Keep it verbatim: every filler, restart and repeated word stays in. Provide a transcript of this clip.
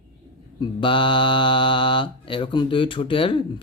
বা, এরকম দুই ঠোঁটের।